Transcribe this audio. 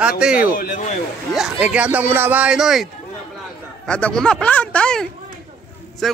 Activo. De nuevo. Ya, es que andan una vaina, ¿oíste? Una planta. Andan una planta, eh.